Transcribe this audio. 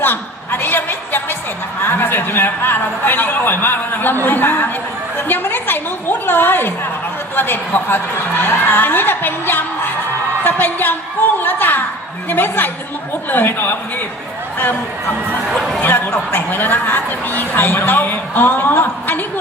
ล่ะ อันนี้ยังไม่เสร็จนะคะ ยังไม่เสร็จใช่ไหมครับ เรา แค่นี้ก็อร่อยมากแล้วนะครับ ละมุนมาก ยังไม่ได้ใส่มังคุดเลย คือตัวเด่นของเขาจะอยู่ตรงนี้นะคะ อันนี้จะเป็นยำกุ้งแล้วจ้ะยังไม่ใส่มังคุดเลย ไงต่อครับคุณพี่ เติมมังคุดที่เราตกแต่งไว้แล้วนะคะ จะมีไข่ต้ม อ๋อ อันนี้คือ